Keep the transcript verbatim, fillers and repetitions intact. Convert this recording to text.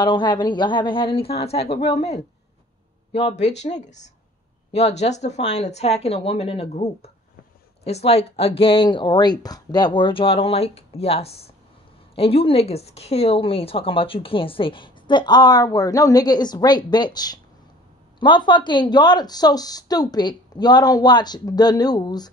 Don't have any, y'all haven't had any contact with real men. Y'all bitch niggas. Y'all justifying attacking a woman in a group. It's like a gang rape. That word y'all don't like? Yes. And you niggas kill me talking about you can't say the R word. No, nigga, it's rape, bitch. Motherfucking, y'all so stupid. Y'all don't watch the news.